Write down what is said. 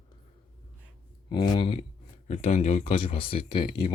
일단 여기까지 봤을 때.